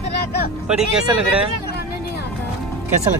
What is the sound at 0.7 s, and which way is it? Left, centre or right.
Speech, centre.